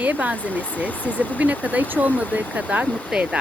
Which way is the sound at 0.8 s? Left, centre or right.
Left.